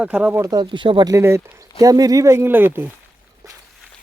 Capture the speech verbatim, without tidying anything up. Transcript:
खराब वाटतात, पिशव्या फाटलेल्या आहेत, त्या आम्ही रिबॅगिंगला घेतो.